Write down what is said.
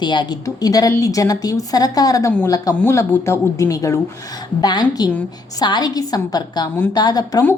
ಆಗಿದ್ದು, ಇದರಲ್ಲಿ ಜನತೆಯು ಸರಕಾರದ ಮೂಲಕ ಮೂಲಭೂತ ಉದ್ದಿಮೆಗಳು, ಬ್ಯಾಂಕಿಂಗ್, ಸಾರಿಗೆ ಸಂಪರ್ಕ ಮುಂತಾದ ಪ್ರಮುಖ.